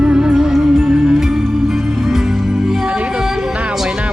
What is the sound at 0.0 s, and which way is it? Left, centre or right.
Music, right.